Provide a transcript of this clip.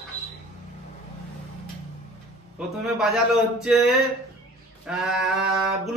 প্রথমে বাজালো হচ্ছে।